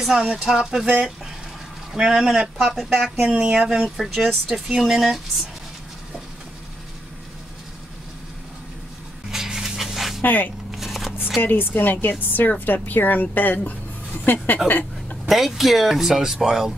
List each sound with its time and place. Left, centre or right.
0.0 s speech: centre
2.0 s speech: centre
2.5 s speech: centre
3.4 s speech: centre
3.8 s speech: centre
9.3 s dog: centre
10.2 s speech: left
10.7 s shuffling cards: centre
11.4 s speech: left
14.7 s a sound: left
15.2 s speech: centre